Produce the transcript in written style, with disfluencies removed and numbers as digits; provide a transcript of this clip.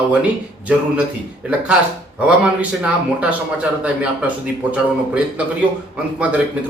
આવવાની જરૂર નથી. એટલે ખાસ હવામાન વિશેના આ મોટા સમાચાર હતા એ મેં આપણા સુધી પહોંચાડવાનો પ્રયત્ન કર્યો. અંતમાં દરેક મિત્રો.